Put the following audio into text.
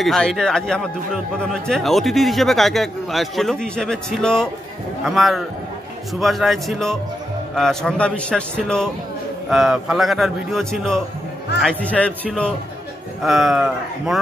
হ্যাঁ, এটা আজকে আমার দুপুরে উদ্বোধন হয়েছে। অতিথি হিসেবে কাকে আসছিল? অতিথি হিসেবে ছিল আমার সুভাষ রায় ছিল, সন্ধ্যা বিশ্বাস ছিল, ফালাকাটার ভিডিও ছিল, আইসি সাহেব ছিল।